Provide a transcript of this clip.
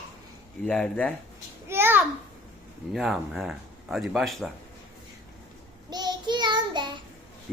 İleride. Yam. Yam ha. Hadi başla. Bir iki yan de.